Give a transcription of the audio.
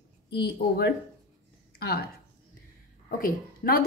E over R. Okay, now.